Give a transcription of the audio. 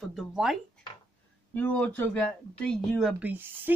For the right. You also get the USB-C.